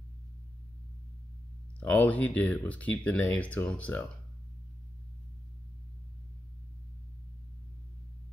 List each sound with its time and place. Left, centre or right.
1.8 s speech: centre